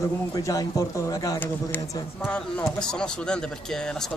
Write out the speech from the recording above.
Comunque già in porto la gara dopo 3-0. Ma no, questo no assolutamente, perché la squadra